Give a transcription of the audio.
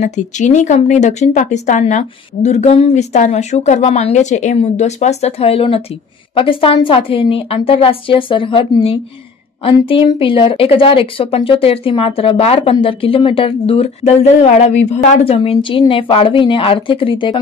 નથી. ચીની કંપની દક્ષિણ પાકિસ્તાનના દુર્ગમ વિસ્તારમાં શું કરવા માંગે છે એ મુદ્દો સ્પષ્ટ થયેલો નથી. પાકિસ્તાન સાથેની આંતરરાષ્ટ્રીય સરહદની અંતિમ પિલર 1175થી માત્ર 12-15 કિલોમીટર દૂર દલદલવાળી વિશાળ જમીન ચીનને ફાળવીને આર્થિક રીતે.